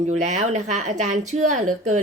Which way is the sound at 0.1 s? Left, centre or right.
Right.